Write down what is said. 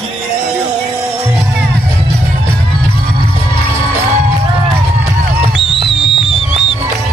(no speech)